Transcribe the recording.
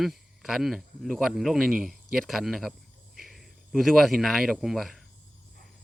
ขันน่ะลูกออดลงในนี่เจ็ดขันนะครับ รู้สึกว่าสิหนาอยู่ดอกผมว่า